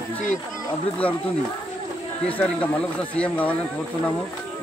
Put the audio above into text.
అభివృద్ధి జరుగుతుంది. కేసీఆర్ ఇంకా మళ్ళీ ఒకసారి సీఎం కావాలని కోరుతున్నాము.